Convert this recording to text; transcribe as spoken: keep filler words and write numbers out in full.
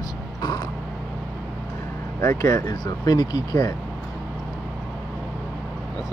That cat is a finicky cat. That's